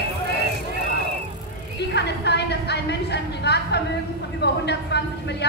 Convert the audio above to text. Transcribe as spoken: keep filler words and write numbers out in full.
Wie kann es sein, dass ein Mensch ein Privatvermögen von über hundertzwanzig Milliarden